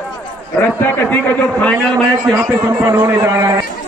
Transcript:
रस्साकसी का जो final match यहाँ पे संपन्न होने जा रहा है।